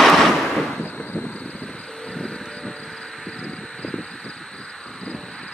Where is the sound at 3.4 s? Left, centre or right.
Centre.